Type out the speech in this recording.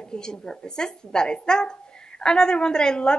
Purposes. So that is that. Another one that I love.